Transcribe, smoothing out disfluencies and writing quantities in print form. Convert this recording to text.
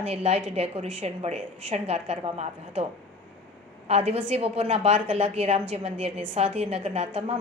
અને light decoration વડે શણગાર કરવામાં આવ્યો હતો. આ દિવસે બપોરના 12 કલાકે રામજી મંદિરની સાથે નગરના તમામ